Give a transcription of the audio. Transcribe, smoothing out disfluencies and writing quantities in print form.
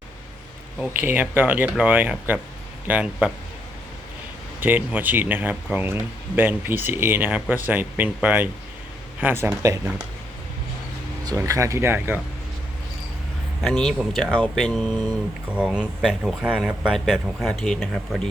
โอเคครับก็เรียบร้อยครับกับการปรับ test หัวฉีดนะครับของแบรนด์ PCA นะครับ ก็ใส่เป็นปลาย 538 นะครับ ส่วนค่าที่ได้ก็ อันนี้ผมจะเอาเป็นของ 865 นะครับ ปลาย 865 test นะครับ พอดี